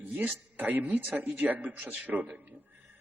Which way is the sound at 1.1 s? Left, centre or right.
Right.